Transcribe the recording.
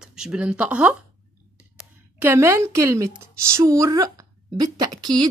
مش بننطقها. كمان كلمة sure بالتأكيد.